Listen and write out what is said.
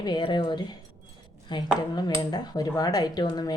വേറെ ഒരു ഐറ്റങ്ങളും വേണ്ട, ഒരുപാട് ഐറ്റം ഒന്നും വേണ്ട.